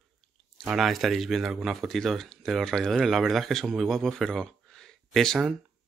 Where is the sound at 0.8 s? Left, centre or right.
Centre.